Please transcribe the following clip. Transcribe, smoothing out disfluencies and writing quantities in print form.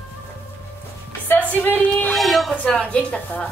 久しぶり、陽子ちゃん元気だった？